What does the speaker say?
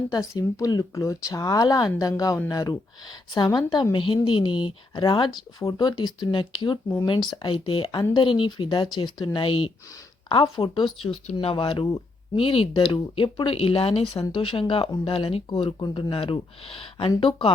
Simple లుక్లో చాలా అందంగా ఉన్నారు. సమంత మెహందీని రాజ్ ఫోటో తీస్తున్న క్యూట్ మూమెంట్స్ అయితే అందరినీ ఫిదా చేస్తున్నాయి. ఆ ఫొటోస్ చూస్తున్న వారు మీరిద్దరూ ఎప్పుడు ఇలానే సంతోషంగా ఉండాలని కోరుకుంటున్నారు అంటూ.